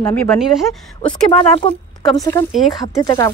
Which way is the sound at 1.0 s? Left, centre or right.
Centre.